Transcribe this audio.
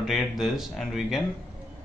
Rotate this and we can